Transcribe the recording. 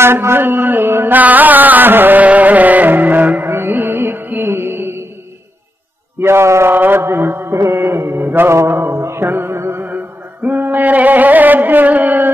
Medina है। नबी की याद से रोशन मेरे दिल।